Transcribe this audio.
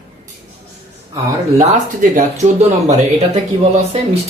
আর last যেটা 14 নম্বরে, এটাতে কি বলা আছে?